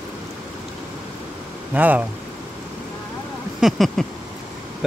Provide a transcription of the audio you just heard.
Nada, va. Nada.